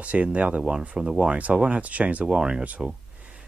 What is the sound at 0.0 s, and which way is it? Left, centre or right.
Speech, right.